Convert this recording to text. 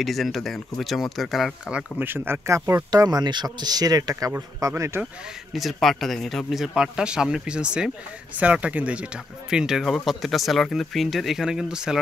এই ডিজাইনটা দেখেন, খুবই চমৎকার colour colour combination. আর কাপড়টা মানে সবচেয়ে সেরা একটা কাপড় পাবেন। এটা নিচের পার্টটা দেখেন, এটা হবে নিচের পার্টটা, সামনে পিছন সেম। স্যালোয়ারটা কিন্তু এই যেটা হবে প্রিন্টের হবে, প্রত্যেকটা স্যালোয়ার কিন্তু প্রিন্টের। এখানে কিন্তু স্যালোয়ার।